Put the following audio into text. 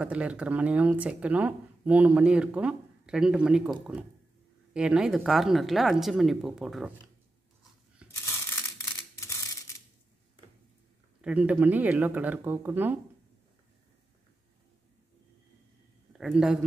பக்கத்தில் இருக்கிற மணியும் சேர்க்கணும். 3 மணி இருக்கும், 2 மணி கோக்கணும். ஏன்னா இது கார்னரில் 5 மணி பூ போடுறோம். 2 மணி எல்லோ கலர் கோக்கணும். ரெண்டாவது.